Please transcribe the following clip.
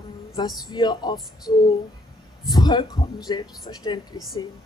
Was wir oft so vollkommen selbstverständlich sehen.